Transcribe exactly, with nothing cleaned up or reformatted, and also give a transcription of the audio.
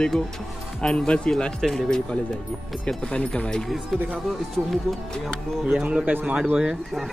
देखो एंड बस ये लास्ट टाइम देखो ये कॉलेज आएगी, उसके बाद पता नहीं कब आएगी। इसको दिखा दो, इस चोमू को। ये हम लोग ये हम लोग का स्मार्ट बॉय है।